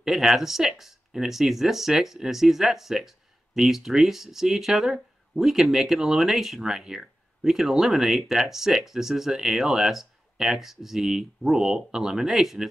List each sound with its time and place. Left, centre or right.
0.0 s speech: centre